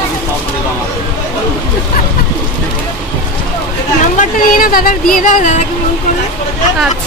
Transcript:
নাম্বারটা নিয়ে না দাদার দিয়ে দাও, দাদাকে ফোন করবে। আচ্ছা।